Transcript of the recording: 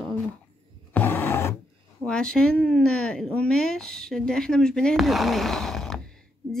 الله. وعشان القماش ده إحنا مش بنهدر قماش. دي.